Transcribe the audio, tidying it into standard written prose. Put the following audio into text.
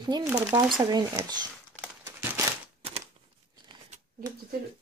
اتنين ب74 قرش. جبت.